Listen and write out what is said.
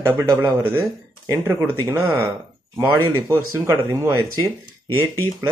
Double டபுளாக வருது. Enter கொடுத்தீங்கன்னா மாடியூல் இப்போ sim card remove ஆயிடுச்சு. AT.